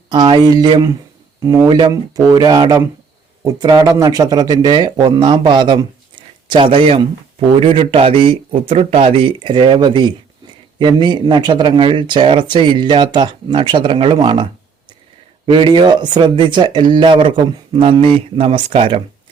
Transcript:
ആയില്യം, മൂലം, പൂരാടം, ഉത്രാടം നക്ഷത്രത്തിന്റെ ഒന്നാം പാദം, ചതയം, പൂരുരുട്ടാതി, ഉത്രട്ടാതി, രേവതി എന്നീ നക്ഷത്രങ്ങൾ ചേർച്ചയില്ലാത്ത നക്ഷത്രങ്ങളുമാണ്. വീഡിയോ ശ്രദ്ധിച്ച എല്ലാവർക്കും നന്ദി, നമസ്കാരം.